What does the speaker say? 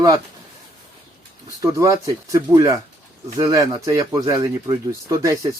Салат 120, цибуля зелена, це я по зелені пройдусь, 110.